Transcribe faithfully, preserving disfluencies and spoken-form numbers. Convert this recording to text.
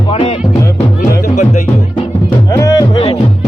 બંધ થઈ ગયો. એ ભાઈ.